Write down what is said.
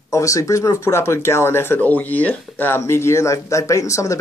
Obviously, Brisbane have put up a gallant effort all year, mid-year, and they've beaten some of the